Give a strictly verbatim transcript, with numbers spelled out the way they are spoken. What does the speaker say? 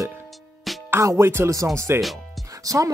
I'll wait till it's on sale. So I'm